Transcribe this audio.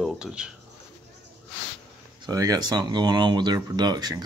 Voltage. So they got something going on with their production.